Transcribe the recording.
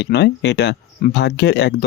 নয়, এটা ভাগ্যের এক।